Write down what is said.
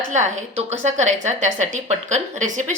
आहे तो कसा करायचा त्यासाठी पटकन रेसिपी.